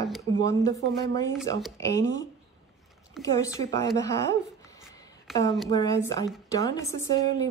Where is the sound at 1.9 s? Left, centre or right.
Centre.